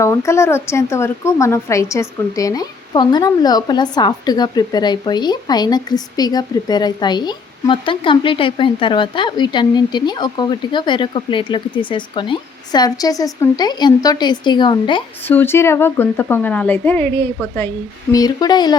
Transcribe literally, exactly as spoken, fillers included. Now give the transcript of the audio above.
Brown colour వచ్చేంత వరకు మనం ఫ్రై చేసుకుంటేనే పొంగనం లోపల సాఫ్ట్గా ప్రిపేర్ అయిపోయి పైన క్రిస్పీగా ప్రిపేర్ అవుతాయి. మొత్తం కంప్లీట్ అయిపోయిన తర్వాత వీటన్నింటిని ఒక్కొక్కటిగా వేరొక ప్లేట్లోకి తీసేసుకొని సర్వ్ చేసేసుకుంటే ఎంతో టేస్టీగా ఉండే సూజీ రవ్వ గుంత పొంగనాలు అయితే రెడీ అయిపోతాయి. మీరు కూడా ఇలా.